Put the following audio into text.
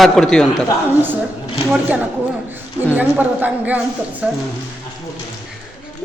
ಹಾಕ್ಕೊಡ್ತೀವಿ ಅಂತಾರೆ. ಹ್ಞೂ ಸರ್, ನೋಡ್ಕೊಳಕು ನಿನ್ಗೆ ಹೆಂಗೆ ಬರ್ತದೆ ಹಂಗೆ ಅಂತಾರೆ ಸರ್.